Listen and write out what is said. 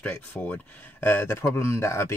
Straightforward. The problem that I've been